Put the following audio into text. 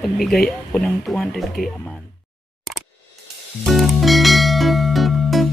Magbigay ako ng 200K a month.